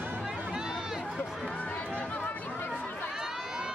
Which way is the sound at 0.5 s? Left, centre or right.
Centre.